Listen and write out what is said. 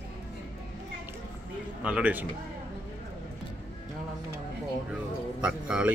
നല്ല ടേസ്റ്റ് ഉണ്ട്. തക്കാളി.